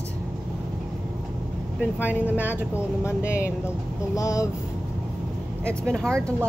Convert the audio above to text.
Been finding the magical in the mundane, the love. It's been hard to love.